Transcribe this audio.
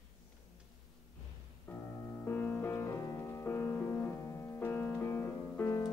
(no speech)